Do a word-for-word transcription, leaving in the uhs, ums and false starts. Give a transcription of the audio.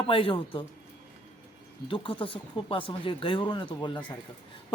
पाहिजे होतं. दुःख तसं खूप असं म्हणजे गैहरून येतो बोलण्यासारखं.